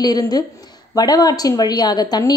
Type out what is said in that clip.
இருந்து வடவாற்றின் வழியாக தண்ணீர்.